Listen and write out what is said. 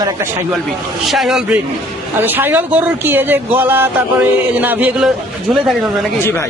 একটা Sahiwal breed. Sahiwal breed. আচ্ছা, শাহিওয়াল গরুর কি এই যে গলা, তারপরে এই যে নাভি, এগুলো ঝুলে থাকে সবসময় নাকি? জি ভাই।